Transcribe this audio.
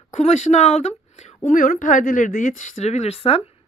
Kumaşını aldım. Umuyorum perdeleri de yetiştirebilirsem.